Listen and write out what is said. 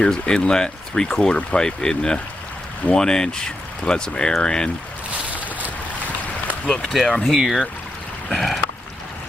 Here's inlet, 3/4 pipe in the 1 inch to let some air in. Look down here.